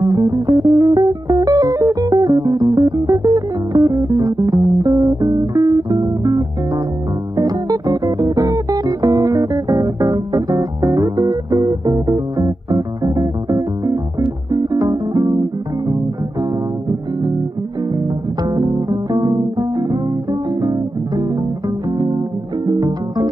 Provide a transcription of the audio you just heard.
(no speech)